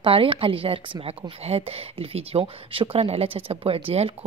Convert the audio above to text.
الطريقة اللي شاركت معكم في هذا الفيديو. شكرا على التتبع ديالكم.